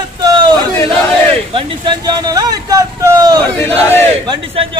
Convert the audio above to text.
బండి సంజయ్ నాయకత్వం, బండి సంజయ్.